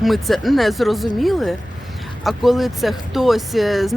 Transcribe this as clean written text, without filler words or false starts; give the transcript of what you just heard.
Ми це не зрозуміли. А коли це хтось,